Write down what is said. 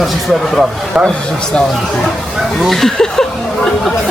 Się sklep prawy, tak? Wstałem.